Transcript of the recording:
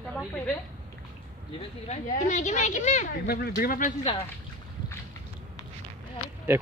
Give me, give me, give me. Bring my place.